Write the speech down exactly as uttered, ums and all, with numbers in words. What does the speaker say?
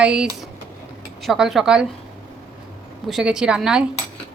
Guys, সকাল সকাল বসে গেছি রান্নায়।